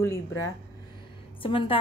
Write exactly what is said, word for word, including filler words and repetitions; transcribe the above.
Libra. Sementara